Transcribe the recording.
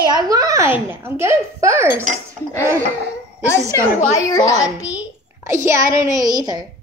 I won! I'm going first. This is gonna be fun. Why you're happy. Yeah, I don't know either.